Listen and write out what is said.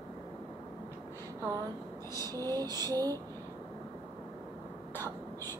She.